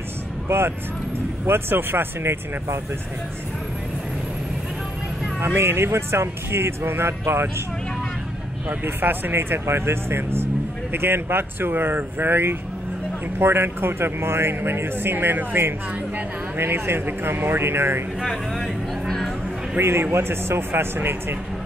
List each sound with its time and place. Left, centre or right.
0.5 s speech: right
5.4 s speech: right
8.6 s speech: right
18.5 s a sound: centre
19.8 s speech: right